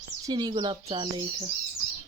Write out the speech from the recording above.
चिनी गुलाबचं आलं इथं.